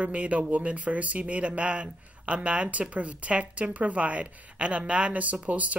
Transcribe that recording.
Made a woman first. He made a man to protect and provide, and a man is supposed to